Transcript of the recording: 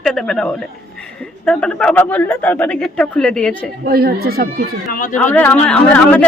দেবে না বলে। তারপরে বাবা বললো, তারপরে গেটটা খুলে দিয়েছে। ওই হচ্ছে সব কিছু। আমরা আমাদের।